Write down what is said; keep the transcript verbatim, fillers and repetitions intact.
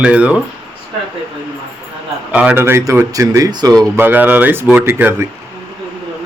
లేదో. స్టార్ట్ అయిపోయింది మాకు అలారం. ఆర్డర్ అయితే వచ్చింది. సో బగారా రైస్, బోటి కర్రీ. అందులో.